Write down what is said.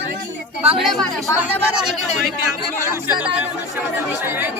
बांगड्या भरा, बांगड्या भरा.